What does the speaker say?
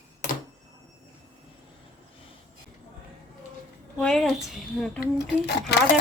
হয়ে গেছে মোটামুটি ভাত।